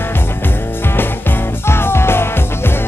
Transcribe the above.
Oh, yeah.